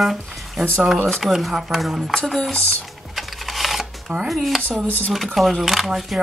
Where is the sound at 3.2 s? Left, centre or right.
Centre.